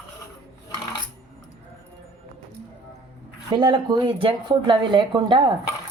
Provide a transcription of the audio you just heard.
పిల్లలకు ఈ జంక్ ఫుడ్లు అవి లేకుండా.